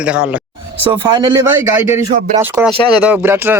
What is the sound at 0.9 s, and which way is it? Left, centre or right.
Speech, centre.